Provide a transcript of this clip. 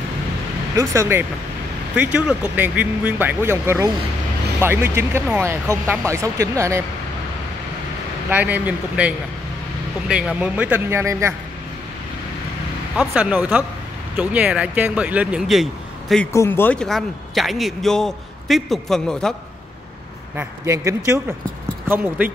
Nước sơn đẹp nè. Phía trước là cụm đèn zin nguyên bản của dòng Cruze 79 Khánh Hòa 08769 nè anh em. Đây anh em nhìn cụm đèn nè. Cụm đèn là mới tinh nha anh em nha. Option nội thất chủ nhà đã trang bị lên những gì thì cùng với Trần Anh trải nghiệm vô tiếp tục phần nội thất. Nè, dàn kính trước nè, không một tí.